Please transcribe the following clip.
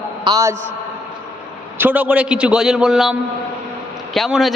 আজ ছোট করে কিছু গজল বললাম, কেমন হয়েছে?